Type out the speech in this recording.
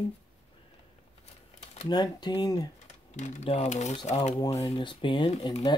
$19 I wanted to spend, and